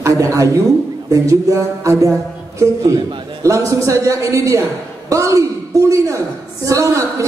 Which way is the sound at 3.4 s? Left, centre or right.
Right.